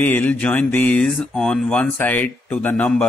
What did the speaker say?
We'll join these on one side to the number.